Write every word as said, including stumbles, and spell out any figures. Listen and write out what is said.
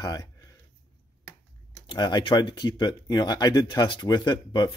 High. I, I tried to keep it, you know, I, I did test with it, but